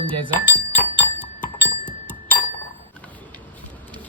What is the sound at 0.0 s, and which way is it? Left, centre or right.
Speech, right.